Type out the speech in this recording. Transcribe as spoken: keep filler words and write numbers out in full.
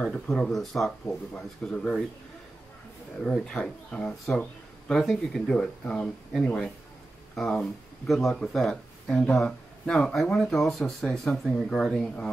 To put over the sock pull device because they're very, very tight. Uh, so, but I think you can do it. Um, anyway, um, good luck with that. And uh, now I wanted to also say something regarding. Uh,